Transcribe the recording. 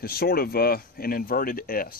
It's sort of an inverted S.